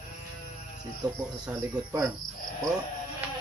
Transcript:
Dito po sa Saligot Farm. Po.